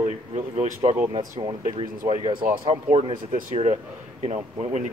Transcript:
Really, really, really struggled, and that's one of the big reasons why you guys lost. How important is it this year to, when you